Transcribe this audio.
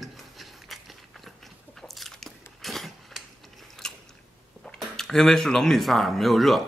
因为是冷米饭，没有热。